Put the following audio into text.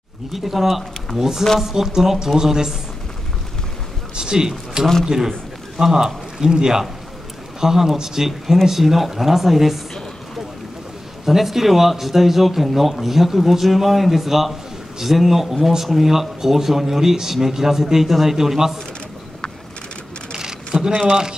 右手からモズアスコットの登場です。父フランケル、母インディア、母の父ヘネシーの7歳です。種付け料は受胎条件の250万円ですが、事前のお申し込みは好評により締め切らせていただいております。昨年は。